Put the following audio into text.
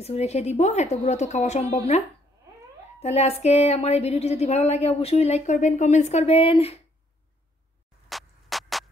কিছু রেখে দিব, এতগুলো তো খাওয়া সম্ভব না। তাহলে আজকে আমার এই ভিডিওটি যদি ভালো লাগে অবশ্যই লাইক করবেন, কমেন্টস করবেন।